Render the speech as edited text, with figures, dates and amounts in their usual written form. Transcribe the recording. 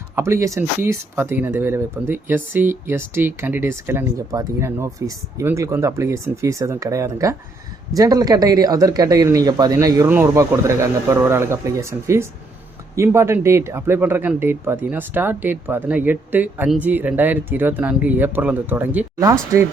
Application fees பார்த்தீங்கன்னா இந்த வேலைவாய்ப்பு வந்து எஸ்சி, எஸ்டி கேண்டிடேட்ஸ்க்கெல்லாம் நீங்கள் பார்த்தீங்கன்னா நோ ஃபீஸ். இவங்களுக்கு வந்து அப்ளிகேஷன் ஃபீஸ் எதுவும் கிடையாதுங்க. General category, other category நீங்கள் பார்த்தீங்கன்னா 200 ரூபா கொடுத்துருக்காங்க பெர் ஒரு ஆளுக்கு application fees. Important date, apply பண்ணுறதுக்கான டேட் பார்த்தீங்கன்னா ஸ்டார்ட் டேட் பார்த்தீங்கன்னா 8/5/2024 ஏப்ரல் வந்து தொடங்கி லாஸ்ட் டேட்.